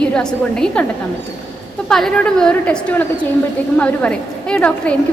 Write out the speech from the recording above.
ഈ ഒരു അസുഖം ഉണ്ടെങ്കിൽ കണ്ടെത്താൻ പറ്റും. അപ്പോൾ പലരോടും വേറെ ടെസ്റ്റുകളൊക്കെ ചെയ്യുമ്പോഴത്തേക്കും അവർ പറയും, അയ്യോ ഡോക്ടറെ, എനിക്ക്